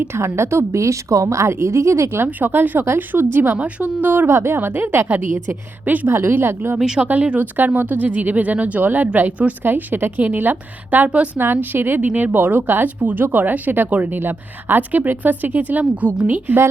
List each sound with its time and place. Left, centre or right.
0.3 s a woman's voice: right
2.0 s a woman's voice: right
4.3 s a woman's voice: right
6.1 s a woman's voice: right
6.7 s speech: centre
7.0 s a woman's voice: right
11.3 s a woman's voice: right